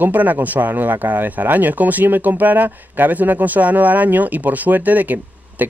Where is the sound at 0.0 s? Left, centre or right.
Right.